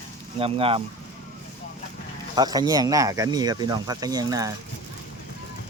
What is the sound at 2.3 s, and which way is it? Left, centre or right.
Speech, centre.